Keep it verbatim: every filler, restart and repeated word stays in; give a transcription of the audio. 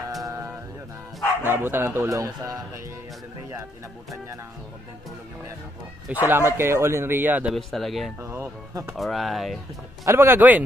Uh, yun, uh, Naabutan ng tulong. Sa kay Olin Ria at inabutan niya ng konting tulong yung bayan ko. Uy, salamat kay Olin Ria, the best talaga yan. Oo. Alright. Ano ba gagawin?